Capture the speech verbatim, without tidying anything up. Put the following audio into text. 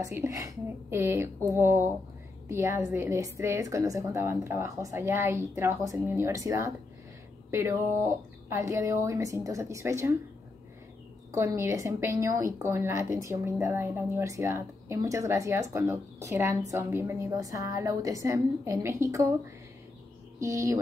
Fácil. Eh, hubo días de, de estrés cuando se juntaban trabajos allá y trabajos en mi universidad, pero al día de hoy me siento satisfecha con mi desempeño y con la atención brindada en la universidad. Eh, muchas gracias. Cuando quieran son bienvenidos a la U T S E M en México. Y bueno.